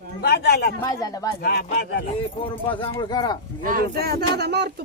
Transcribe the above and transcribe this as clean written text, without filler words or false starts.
बाजाला. बाजाला बाजाला. हा, बाजाला. पोरून बस, आंघोळ करा. दादा मारतो.